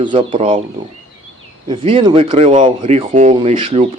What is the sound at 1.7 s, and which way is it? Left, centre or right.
Speech, centre.